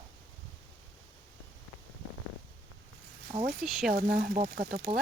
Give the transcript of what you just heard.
А ось іще одна бабка.